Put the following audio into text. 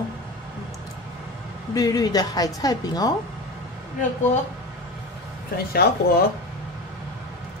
绿绿的海菜饼哦。热锅，转小火。